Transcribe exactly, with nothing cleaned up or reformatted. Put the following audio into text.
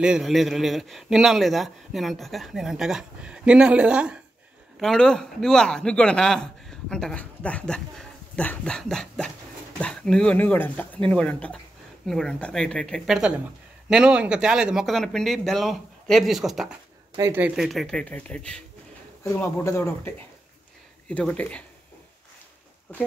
లేదురా లేదురా లేదురా, నిన్న లేదా? నేను అంటాగా నేను అంటాగా నిన్న లేదా? రాముడు నువ్వా, నువ్వు కూడానా అంటారా? దా దా దా దా దా దా దా, నువ్వు నువ్వు కూడా అంట, నిన్ను కూడా అంట, నిన్ను కూడా అంట. Right right right, పెడతాలేమ్మా. నేను ఇంకా తేలేదు మొక్కజొన్న పిండి బెల్లం రేపు తీసుకొస్తా. Right right right right right right right. అది మా బుడ్డ దూడ ఒకటి, ఇది ఒకటి. ఓకే.